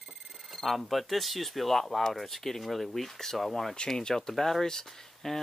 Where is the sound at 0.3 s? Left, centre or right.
Centre.